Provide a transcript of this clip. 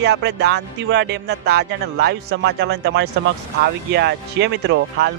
આપણે દાંતીવાડા ડેમના તાજા અને લાઈવ સમાચાર લઈને તમારી સમક્ષ આવી ગયા છીએ મિત્રો. હાલ.